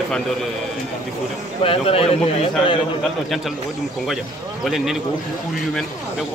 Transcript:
Défendeur du Fouta. Donc oɗo mobilisation, ngal ɗo dental waɗi ɗum ko goƴa walla en nani ko woppu kuur yumen ɓe ko.